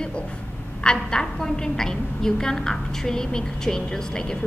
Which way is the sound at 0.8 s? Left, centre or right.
Centre.